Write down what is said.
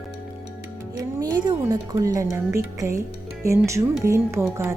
என் மீது உனக்குள்ள நம்பிக்கை என்றும் வீண் போகாது.